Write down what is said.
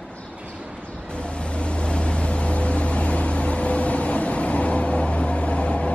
(no speech)